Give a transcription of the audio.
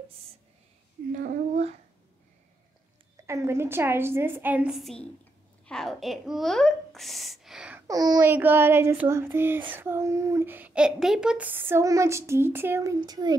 Now I'm gonna charge this and see how it looks. Oh my god, I just love this phone. They put so much detail into it.